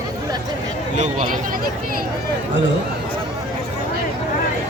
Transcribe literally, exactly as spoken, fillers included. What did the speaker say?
লোক ভালো। হ্যালো।